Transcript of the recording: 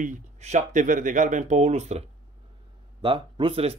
7 verde galben pe o lustră. Da? Plus